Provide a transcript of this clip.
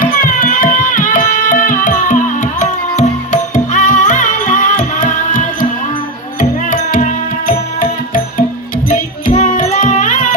आला माझ्या घरा विठ्ठला.